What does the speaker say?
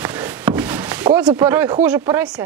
Козы порой хуже поросят.